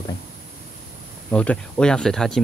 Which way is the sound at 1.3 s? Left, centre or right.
Centre.